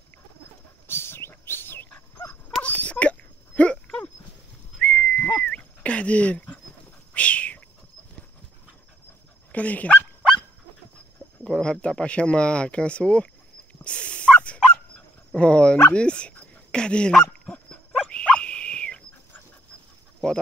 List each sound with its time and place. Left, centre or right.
0.8 s dog: left
2.6 s a sound: centre
9.5 s speech: left
11.4 s speech: centre
13.8 s fowl: centre
15.9 s speech: centre
17.1 s dog: centre
20.2 s a sound: centre